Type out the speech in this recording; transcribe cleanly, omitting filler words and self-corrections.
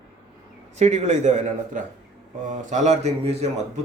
ಸಿಡಿಗಳು ಇದ್ದಾವೆ ನನ್ನ ಹತ್ರ. ಸಾಲಾರ್ ಜಂಗ್ ಮ್ಯೂಸಿಯಂ ಅದ್ಭುತ.